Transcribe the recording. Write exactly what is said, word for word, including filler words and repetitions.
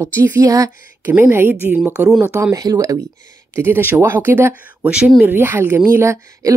تحطيه فيها كمان هيدي للمكرونه طعم حلو قوي. ابتديت اشوحه كده واشم الريحة الجميلة اللي.